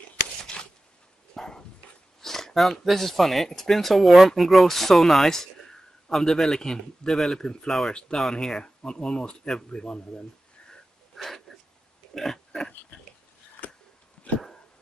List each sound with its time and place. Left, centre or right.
0.5 s a sound: centre
1.3 s dog: centre
2.2 s a sound: centre
2.8 s a man's voice: centre; by 10.2 s left
10.7 s wheeze: centre
12.1 s oink: centre
14.3 s dog: left